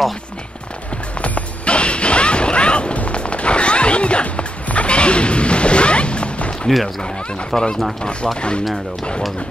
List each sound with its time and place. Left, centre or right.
1.7 s smash: left
3.1 s music: left
7.5 s speech: centre
8.0 s speech: left